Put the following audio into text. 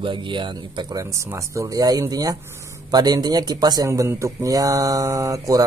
Bagian effect lens Mastul ya. Intinya, pada intinya kipas yang bentuknya kurang